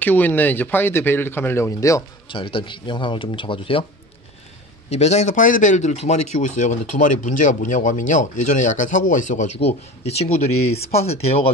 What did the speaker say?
키우고 있는 이제 pied veiled 카멜레온인데요. 자, 일단 영상을 좀 잡아주세요. 이 매장에서 pied veiled를 두 마리 키우고 있어요. 근데 두 마리 문제가 뭐냐고 하면요, 예전에 약간 사고가 있어가지고 이 친구들이 spot에 대어가지고.